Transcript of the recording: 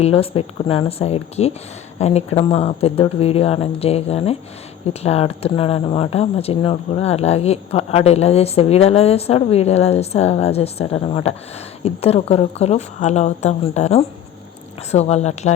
Pillows పెట్టుకున్నాను సైడ్కి. And ఇక్కడ మా పెద్దోడు వీడియో ఆన్ చేయగానే ఇట్లా ఆడుతున్నాడు అనమాట. మా చిన్నోడు కూడా అలాగే, ఆడు ఎలా చేస్తే వీడు ఎలా చేస్తాడు, వీడు ఎలా చేస్తాడు అలా చేస్తాడు అనమాట. ఇద్దరు ఒకరొకరు ఫాలో అవుతూ ఉంటారు. సో వాళ్ళు అట్లా.